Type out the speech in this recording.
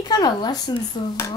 Kind of lessens the